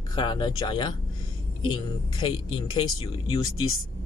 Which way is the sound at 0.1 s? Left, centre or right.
Centre.